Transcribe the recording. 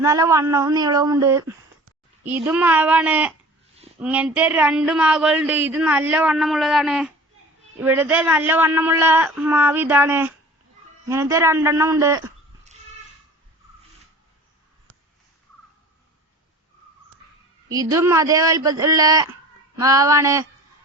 നല്ല വണ്ണവും നീളവും ഉണ്ട്. ഇതും മാവാണ്. ഇങ്ങനത്തെ രണ്ട് മാവുകളുണ്ട്. ഇത് നല്ല വണ്ണമുള്ളതാണ്. ഇവിടുത്തെ നല്ല വണ്ണമുള്ള മാവ് ഇതാണ്. ഇങ്ങനത്തെ രണ്ടെണ്ണം ഉണ്ട്. ഇതും അതേ വലുപ്പത്തിലുള്ള മാവാണ്.